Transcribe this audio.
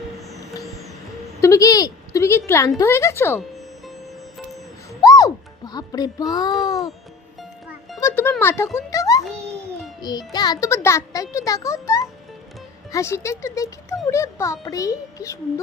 তুমি কি ক্লান্ত হয়ে গেছো? ও বাপরে বাপ, আবার তোমার মাথা কোনটা গো? এটা তোমার দাঁতটা একটু দেখাও তো, হাসিটা একটু দেখি তো। ওরে বাপরে, কি সুন্দর।